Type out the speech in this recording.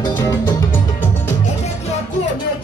Ẹ jẹ́ kí a kúrò ní.